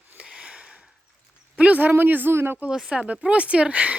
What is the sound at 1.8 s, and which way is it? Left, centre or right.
Speech, right.